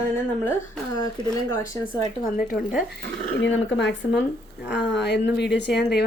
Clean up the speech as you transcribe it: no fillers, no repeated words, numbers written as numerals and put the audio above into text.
അതിന് നമ്മൾ കിടിലൻ കളക്ഷൻസുമായിട്ട് വന്നിട്ടുണ്ട്. ഇനി നമുക്ക് മാക്സിമം എന്നും വീഡിയോ ചെയ്യാൻ ദൈവം.